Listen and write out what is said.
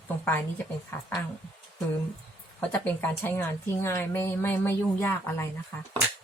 ตรงปลายนี้จะเป็นขาตั้ง คือเขาจะเป็นการใช้งานที่ง่ายไม่ยุ่งยากอะไรนะคะ